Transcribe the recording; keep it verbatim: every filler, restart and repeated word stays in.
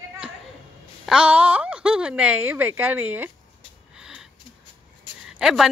आ, नहीं बेकार नहीं है। ए बंद।